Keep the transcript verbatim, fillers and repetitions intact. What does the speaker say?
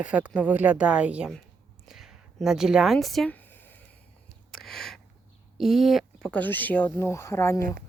Ефектно виглядає на ділянці. І покажу ще одну ранню.